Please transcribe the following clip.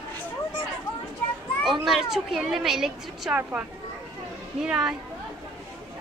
Burada da oyuncaklar Onları çok elleme, elektrik çarpar. Miray.